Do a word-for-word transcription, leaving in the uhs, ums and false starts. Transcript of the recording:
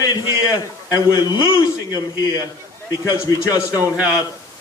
Here, and we're losing them here because we just don't have.